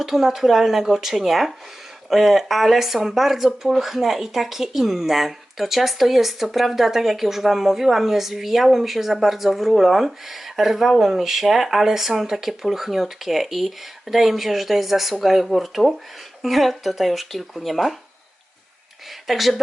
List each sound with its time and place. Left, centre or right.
0.0 s speech: centre
19.3 s speech: centre